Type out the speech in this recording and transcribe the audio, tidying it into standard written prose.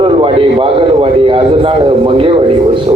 Wadi, Bagalwadi, अजनाळ, Mangewadi, वसव.